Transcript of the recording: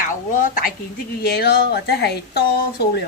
咯，大件啲嘅嘢咯，或者係多數量。